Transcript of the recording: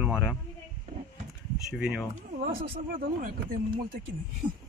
Filmarea și vin eu. Nu, lasă să vadă lumea câte multe chinui.